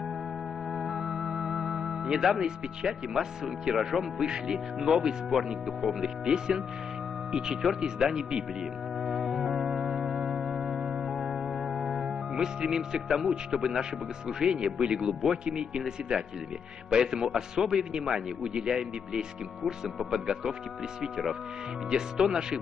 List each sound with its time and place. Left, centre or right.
0.7 s music: centre
2.4 s speech: centre
7.8 s speech: centre
9.0 s music: centre
10.8 s music: right
11.1 s music: centre
13.3 s speech: centre
16.9 s speech: centre
21.9 s speech: centre